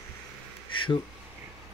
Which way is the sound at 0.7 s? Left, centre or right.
Left.